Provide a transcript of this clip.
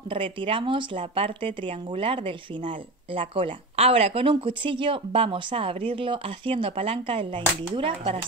Retiramos la parte triangular del final, la cola. Ahora con un cuchillo vamos a abrirlo haciendo palanca en la hendidura para